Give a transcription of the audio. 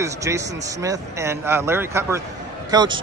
Is Jason Smith and Larry Cutbirth. Coach,